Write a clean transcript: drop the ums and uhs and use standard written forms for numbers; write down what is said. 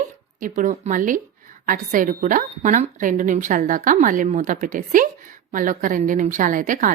ఇప్పుడు మళ్ళీ అటు సైడ్ కూడా మనం 2 నిమిషాల దాకా మళ్ళీ మూత పెట్టేసి మళ్ళీ ఒక 2 నిమిషాలు అయితే.